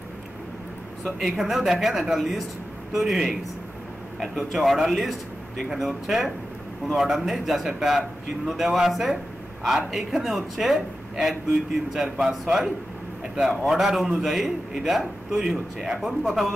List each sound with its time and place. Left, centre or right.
1.2 s a man's voice: centre